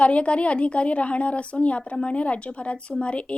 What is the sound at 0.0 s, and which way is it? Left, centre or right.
A woman's voice, left.